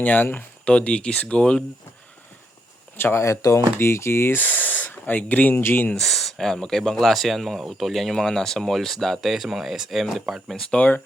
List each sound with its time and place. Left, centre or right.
0.0 s speech: left
0.6 s speech: centre
3.0 s speech: left
3.2 s speech: left
4.4 s speech: left
6.0 s speech: centre